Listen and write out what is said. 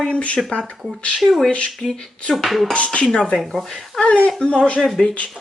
Moim przypadku 3 łyżki cukru trzcinowego, ale może być